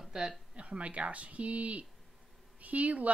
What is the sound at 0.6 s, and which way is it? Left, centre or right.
A woman's voice, right.